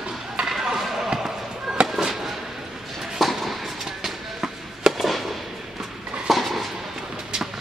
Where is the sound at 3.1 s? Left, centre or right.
Centre.